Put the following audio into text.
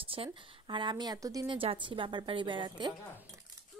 আসছেন, আর আমি এতদিনে যাচ্ছি বাবার বাড়ি বেড়াতে।